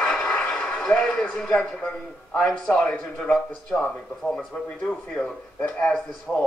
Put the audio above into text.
Ladies and gentlemen, I'm sorry to interrupt this charming performance, but we do feel that as this hall